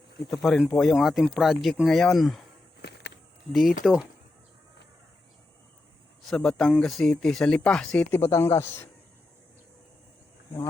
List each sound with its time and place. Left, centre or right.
0.3 s speech: centre
3.5 s speech: centre
6.2 s speech: centre
8.2 s speech: left